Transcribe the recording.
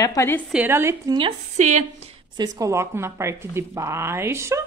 Vai aparecer a letrinha C. Vocês colocam na parte de baixo.